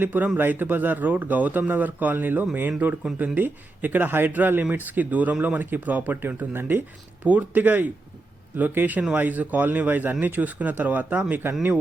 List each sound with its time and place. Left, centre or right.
0.0 s speech: right